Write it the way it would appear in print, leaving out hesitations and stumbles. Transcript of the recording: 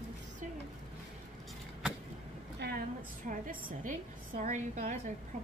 Let's see. And let's try this setting. Sorry, you guys, I probably